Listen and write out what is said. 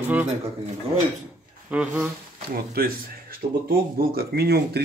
Не знаю, как они называются. Вот, то есть, чтобы ток был как минимум 3.